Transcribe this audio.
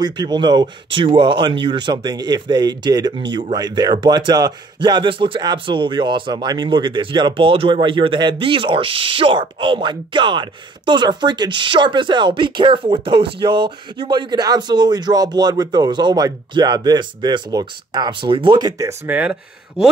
People know to unmute or something if they did mute right there. But yeah, this looks absolutely awesome. I mean, look at this. You got a ball joint right here at the head. These are sharp. Oh my God. Those are freaking sharp as hell. Be careful with those, y'all. You can absolutely draw blood with those. Oh my God, this looks absolutely, look at this, man. Look.